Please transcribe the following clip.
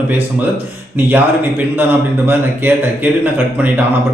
பேசும்போது நீ யாரு, நீ பெண் தானே அப்படின்ற மாதிரி நான் கேட்டேன். கேட்டு நான் கட் பண்ணிட்டேன். ஆனால் பட்.